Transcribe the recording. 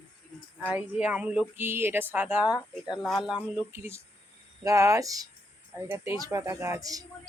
আর এই যে আমলকি, এটা সাদা, এটা লাল আমলকির গাছ, আর এটা তেজপাতা গাছ।